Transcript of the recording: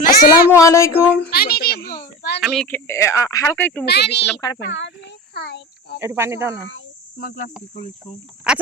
আসসালামু আলাইকুম। আমি হালকা একটু মুখে দিয়েছিলাম, খারাপ হয়নি। একটু পানি দাও না। তোমার গ্লাস কি করেছো? আচ্ছা।